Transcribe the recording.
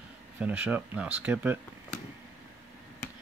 Finish up. Now skip it.